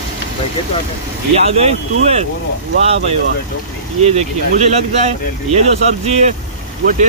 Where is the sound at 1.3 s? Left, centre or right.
Centre.